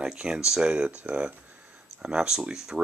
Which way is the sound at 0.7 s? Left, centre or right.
Right.